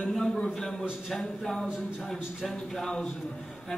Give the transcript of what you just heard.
The number of them was 10,000 times 10,000, and